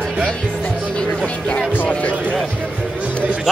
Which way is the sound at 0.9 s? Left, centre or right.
Left.